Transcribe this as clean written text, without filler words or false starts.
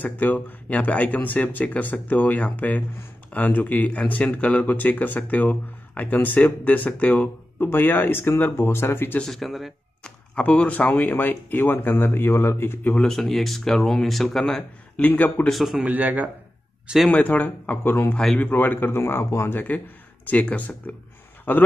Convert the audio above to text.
सकते हो, यहाँ पे icon shape check कर सकते हो, यहाँ पे जो कि एंशिएंट कलर को चेक कर सकते हो, आइकन शेप दे सकते हो। तो भैया इसके अंदर बहुत सारे फीचर्स इसके अंदर है। आपको अगर Xiaomi Mi A1 के अंदर ये वाला एवोल्यूशन EX का रोम इंस्टॉल करना है, लिंक आपको डिस्क्रिप्शन मिल जाएगा। सेम मेथड है, आपको रोम फाइल भी प्रोवाइड कर दूंगा, आप वहाँ जाके चेक कर सकते हो।